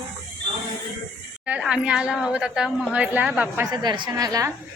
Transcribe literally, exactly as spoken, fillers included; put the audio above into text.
तर आम्ही आलो आहोत आता महडला बाप्पाच्या दर्शनाला.